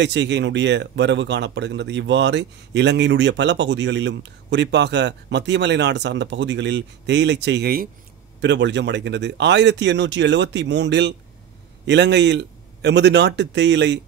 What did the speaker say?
செய்கையினுடைய வரவு காணப்படுகின்றது. இவ்வாறு இலங்கையினுடைய பல பகுதிகளிலும், குறிப்பாக மத்திய மலைநாடு சார்ந்த பகுதிகளில் தேயிலை செய்கை பிரபல்யம் அடைகின்றது. 1873 இலங்கையில் எமது நாட்டு தேயிலை